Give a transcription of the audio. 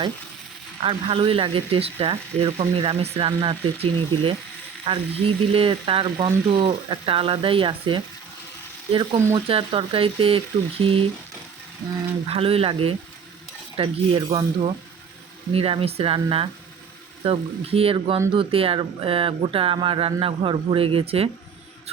আর ভালোই লাগে টেস্টটা এরকম নিরামিষ রান্নাতে চিনি দিলে। আর ঘি দিলে তার গন্ধ একটা আলাদাই আসে। এরকম মোচার তরকারিতে একটু ঘি ভালোই লাগে, একটা ঘিয়ের গন্ধ, নিরামিষ রান্না। তো ঘিয়ের গন্ধতে আর গোটা আমার রান্নাঘর ভরে গেছে।